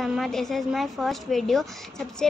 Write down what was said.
This is my first video. सबसे।